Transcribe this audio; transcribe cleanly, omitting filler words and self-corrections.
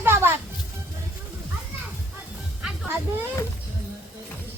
বাবা।